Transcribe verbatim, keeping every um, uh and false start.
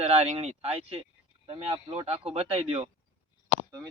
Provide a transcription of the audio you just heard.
આ રીંગણી થાય છે. તમે આ પ્લોટ આખો બતાવી દો. તો.